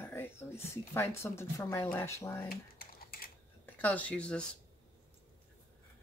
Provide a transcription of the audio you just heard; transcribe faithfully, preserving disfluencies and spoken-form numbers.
All right, let me see, find something for my lash line. I think I'll just use this.